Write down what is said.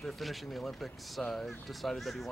After finishing the Olympics, decided that he